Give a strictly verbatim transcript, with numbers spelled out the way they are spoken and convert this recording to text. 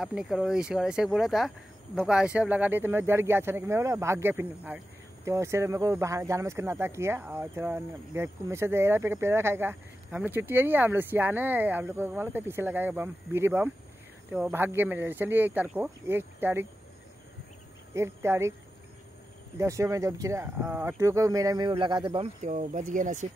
आप नहीं करो इसे ऐसे बोला था, भगवान ऐसे लगा दिया तो मैं डर गया अचानक, मैं बोला भाग गया फिर। तो सर मेरे को बाहर जान मत करना था किया और थोड़ा मैं से देरा पे पेड़ा खाएगा, हम लोग छुट्टी नहीं है, हम लोग सियाने है, हम लोग को मतलब तो पीछे लगाएगा बम, बीड़ी बम। तो भाग गया मेरे। चलिए एक तारीख को, एक तारीख एक तारीख दसवें में जब अक्टूबर को महीने में लगा था बम, तो बच गया नसीब।